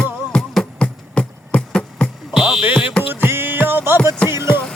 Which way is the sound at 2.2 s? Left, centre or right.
Centre.